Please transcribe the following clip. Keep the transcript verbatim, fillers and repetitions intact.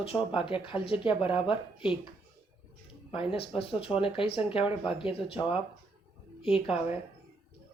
છ ભાગ્યા ખાલી જગ્યા બરાબર એક. માઇનસ બસો છને કઈ સંખ્યા વડે ભાગીએ તો જવાબ એક આવે?